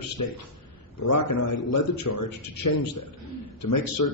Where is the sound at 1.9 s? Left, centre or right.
Left.